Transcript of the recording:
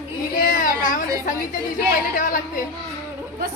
इले काय म्हणते, संगीतच्या दिवशी पहिले ठेवा लागते.